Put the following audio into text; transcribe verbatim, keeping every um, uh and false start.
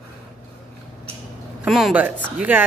Come on, Butts. You got